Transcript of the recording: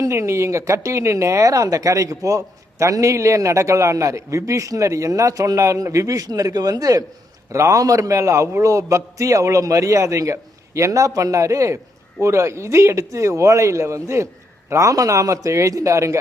நீ இங்கே கட்டிக்கிட்டு நேராக அந்த கரைக்கு போ, தண்ணியிலே நடக்கலான்னாரு. விபீஷணர் என்ன சொன்னார்னு, விபீஷணருக்கு வந்து ராமர் மேலே அவ்வளோ பக்தி, அவ்வளோ மரியாதைங்க. என்ன பண்ணார், ஒரு இது எடுத்து ஓலையில் வந்து ராமநாமத்தை எழுதினாருங்க.